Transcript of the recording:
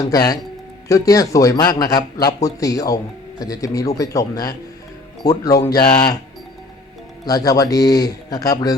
แสงชุดนี้สวยมากนะครับ รับพุทธสี่องค์แต่เดี๋ยวจะมีรูปให้ชมนะ พุทธลงยา ราชาวดีนะครับเรือง